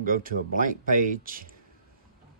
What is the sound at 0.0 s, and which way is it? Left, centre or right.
Speech, right.